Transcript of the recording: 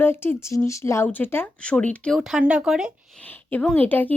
একটি জিনিস লাউ, যেটা শরীরকেও ঠান্ডা করে এবং এটা।